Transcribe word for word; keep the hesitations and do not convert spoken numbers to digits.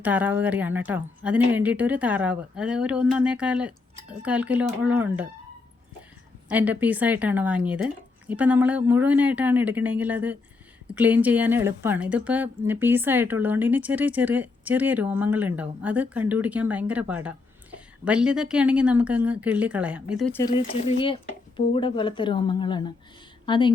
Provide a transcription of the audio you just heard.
താറാവ് കറിയാണ് കേട്ടോ. അതിന് വേണ്ടിയിട്ടൊരു താറാവ്, അത് ഒരു ഒന്നൊന്നേകാൽ കാൽ കിലോ ഉള്ളതുണ്ട്. അതിന്റെ പീസായിട്ടാണ് വാങ്ങിയത്. ഇപ്പം നമ്മൾ മുഴുവനായിട്ടാണ് എടുക്കണമെങ്കിൽ അത് ക്ലീൻ ചെയ്യാൻ എളുപ്പമാണ്. ഇതിപ്പോൾ പീസായിട്ടുള്ളതുകൊണ്ട് ഇനി ചെറിയ ചെറിയ ചെറിയ രോമങ്ങളുണ്ടാവും, അത് കണ്ടുപിടിക്കാൻ ഭയങ്കര പാടാണ്. വലിയതൊക്കെ ആണെങ്കിൽ നമുക്കങ്ങ് കിള്ളിക്കളയാം. ഇത് ചെറിയ ചെറിയ പൂട പോലത്തെ രോമങ്ങളാണ്. അത്.